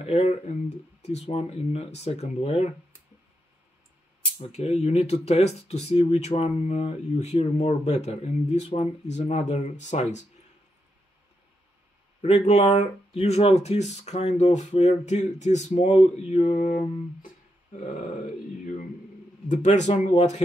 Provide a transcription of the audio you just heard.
Ear and this one in second ear. Okay, you need to test to see which one you hear more better. And this one is another size. Regular, usual, this kind of ear, this small, the person what